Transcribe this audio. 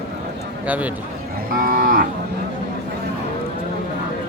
গাভী এটি।